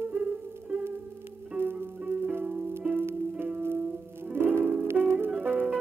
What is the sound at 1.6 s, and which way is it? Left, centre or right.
Music, right.